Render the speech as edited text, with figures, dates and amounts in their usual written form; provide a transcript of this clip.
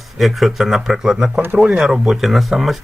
Якщо це, наприклад, на контрольній роботі, на самостійній,